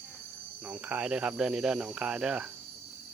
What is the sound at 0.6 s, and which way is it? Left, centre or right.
Speech, centre.